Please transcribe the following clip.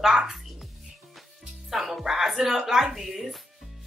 Boxy. So I'm gonna rise it up like this.